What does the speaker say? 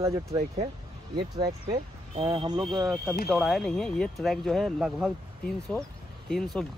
जो ट्रैक है, ये ट्रैक पे हम लोग कभी दौड़ाए नहीं है। ये ट्रैक जो है लगभग 300।